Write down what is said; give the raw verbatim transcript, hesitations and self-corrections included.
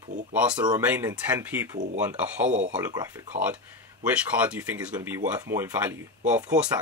Whilst the remaining ten people want a Ho-Oh holographic card, which card do you think is going to be worth more in value? Well, of course that